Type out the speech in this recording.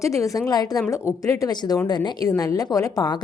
കുറച്ച് ദിവസങ്ങളായിട്ട് നമ്മൾ ഉപ്പിലിട്ട് വെച്ചതുകൊണ്ട് തന്നെ ഇത് നല്ലപോലെ പാകം.